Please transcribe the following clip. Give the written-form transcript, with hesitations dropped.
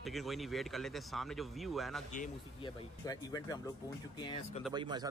लेकिन कोई नहीं, वेट कर लेते हैं। सामने जो व्यू है ना, गेम उसी की है भाई। तो इवेंट पे हम लोग पहुंच चुके हैं। सिकंदर भाई हमारे साथ।